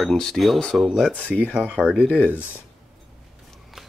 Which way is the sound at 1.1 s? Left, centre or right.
Left.